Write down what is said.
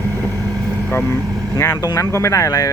ก็งานตรงนั้นก็ไม่ได้อะไร